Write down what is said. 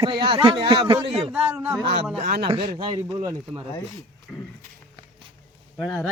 ભાઈ, આ તમે આ બોલી દો. આના ઘરે શાયરી બોલવાની તમારે પણ આ.